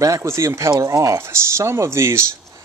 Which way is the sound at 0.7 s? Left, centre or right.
Right.